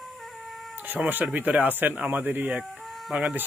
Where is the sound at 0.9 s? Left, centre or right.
Centre.